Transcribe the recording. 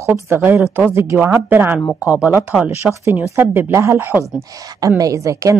خبز غير طازج يعبر عن مقابلتها لشخص يسبب لها الحزن. أما إذا كان